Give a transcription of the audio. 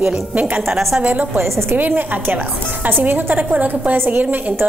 Violín? Me encantará saberlo, puedes escribirme aquí abajo. Asimismo te recuerdo que puedes seguirme en todas